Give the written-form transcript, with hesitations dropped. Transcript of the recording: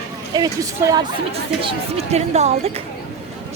Evet, Yusuf abi simit istedi. Şimdi simitlerini de aldık.